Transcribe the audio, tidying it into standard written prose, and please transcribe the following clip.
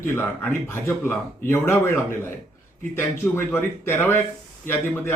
आणि भाजपला एवढा वेळ लागलेला आहे की त्यांची उमेदवारी 13व्या यादीमध्ये.